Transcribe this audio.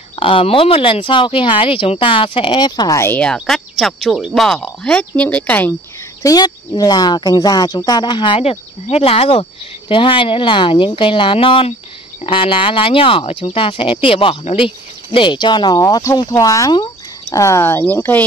Mỗi một lần sau khi hái thì chúng ta sẽ phải cắt chọc trụi bỏ hết những cái cành. Thứ nhất là cành già chúng ta đã hái được hết lá rồi. Thứ hai nữa là những cái lá non, lá nhỏ chúng ta sẽ tỉa bỏ nó đi để cho nó thông thoáng những cây.